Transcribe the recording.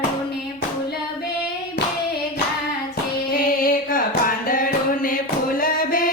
ને ફૂલ બે ભેગા છે. એક પાંદડું ને ફૂલ બે.